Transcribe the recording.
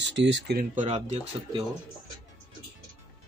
TV screen पर आप देख सकते हो।